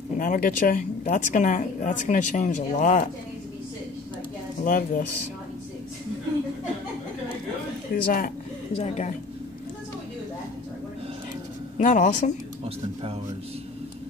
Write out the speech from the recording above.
And that'll get you, that's gonna change a lot. I love this. Who's that? Who's that guy? Isn't that awesome? Austin Powers.